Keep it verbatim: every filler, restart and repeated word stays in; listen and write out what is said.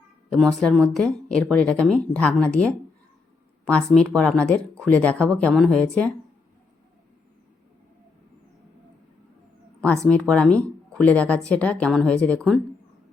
মশলার মধ্যে। এরপর এটাকে আমি ঢাকনা দিয়ে পাঁচ মিনিট পর আপনাদের খুলে দেখাবো কেমন হয়েছে। পাঁচ মিনিট পর আমি খুলে দেখাচ্ছি এটা কেমন হয়েছে দেখুন।